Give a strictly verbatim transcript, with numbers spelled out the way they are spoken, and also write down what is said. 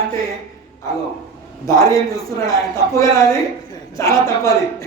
అంటే అగో భార్య ఏం చూస్తున్నాడు ఆయన, తప్పు కదా అది, చాలా తప్పు అది.